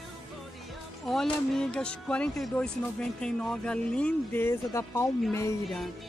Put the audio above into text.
Olha, amigas, R$ 42,99 a lindeza da palmeira.